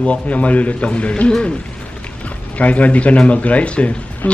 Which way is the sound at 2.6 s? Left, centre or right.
Left.